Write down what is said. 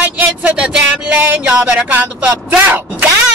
Into the damn lane. Y'all better calm the fuck down. Yes!